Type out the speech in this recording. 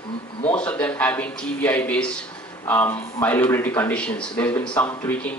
Most of them have been TVI based myeloablative conditions. There's been some tweaking